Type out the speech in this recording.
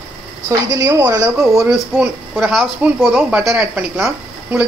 So இதுலேயும் ஓரளவுக்கு ஒரு ஸ்பூன், ஒரு ஹாஃப் ஸ்பூன் போதும் பட்டர் ஆட் பண்ணிக்கலாம். உங்களுக்கு.